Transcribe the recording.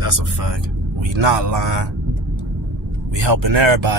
That's a fact. We not lying. We helping everybody.